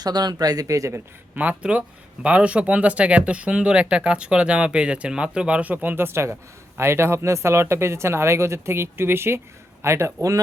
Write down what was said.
অসাধারণ প্রাইসে পেয়ে যাবেন, মাত্র 1250 টাকা। এত সুন্দর একটা কাজ করা জামা পেয়ে যাচ্ছেন মাত্র 1250 টাকা। আর এটা আপনার সালোয়ারটা পেয়ে যাচ্ছেন 2.5 গজের থেকে একটু বেশি। আর এটা অন্য।